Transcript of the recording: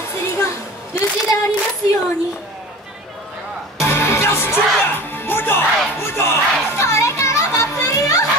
祭りが無事でありますように。これから祭りよ。